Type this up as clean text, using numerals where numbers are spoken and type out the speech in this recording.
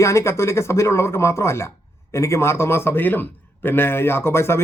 സുറിയാനി കത്തോലിക്ക സഭയിലുള്ളവർക്ക് മാത്രമല്ല, എനിക്ക് മാർത്തോമാ സഭയിലും പിന്നെ യാക്കോബായ സഭ.